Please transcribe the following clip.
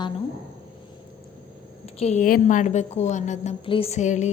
ನಾನು. ಅದಕ್ಕೆ ಏನು ಮಾಡಬೇಕು ಅನ್ನೋದನ್ನ ಪ್ಲೀಸ್ ಹೇಳಿ.